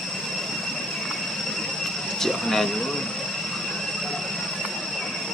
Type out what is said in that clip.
ជាក់ភ្នែក។